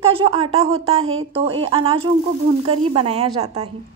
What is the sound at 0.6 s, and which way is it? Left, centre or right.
Speech, right.